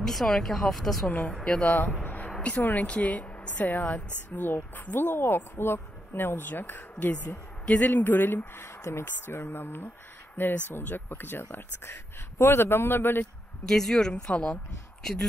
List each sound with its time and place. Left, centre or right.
0.0 s speech: centre
1.0 s a woman's voice: centre
1.6 s speech: left
7.9 s speech: left
13.7 s a woman's voice: centre